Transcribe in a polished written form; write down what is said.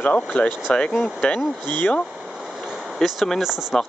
Auch gleich zeigen, denn hier ist zumindest nach